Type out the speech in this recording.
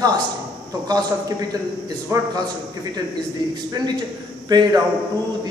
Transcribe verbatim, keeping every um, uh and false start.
Cost. तो cost of capital is what? Cost of capital is the expenditure paid out to the.